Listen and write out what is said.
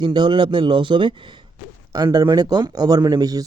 তিনটা হলে আপনার লস হবে, আন্ডার মানে কম, ওভার মানে বেশি।